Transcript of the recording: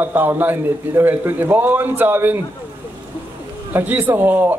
Taona hin neipi diu ahi, tun ibonchauvin. Lhakisa ho.